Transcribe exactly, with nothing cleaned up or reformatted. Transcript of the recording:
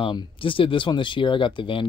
Um, just did this one this year. I got the Van